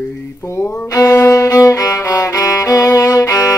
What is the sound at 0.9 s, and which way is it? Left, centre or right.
Music, left.